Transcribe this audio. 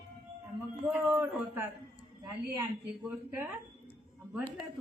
आणि मग गोड होतात. झाली आमची गोष्ट. भरलं.